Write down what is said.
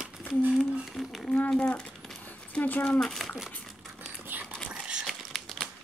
Надо сначала мальчика.